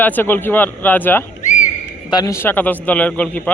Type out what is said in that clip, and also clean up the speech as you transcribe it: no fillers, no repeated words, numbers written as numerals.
আছে গোলকিপার রাজা, দানিশ একাদশ দলের গোলকিপার।